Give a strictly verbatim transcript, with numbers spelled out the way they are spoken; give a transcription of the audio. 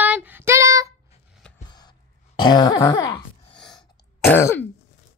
Ta-da!